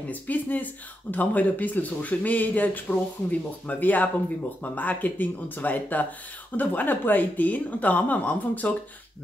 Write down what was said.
Business und haben halt ein bisschen Social Media gesprochen, wie macht man Werbung, wie macht man Marketing und so weiter. Und da waren ein paar Ideen und da haben wir am Anfang gesagt,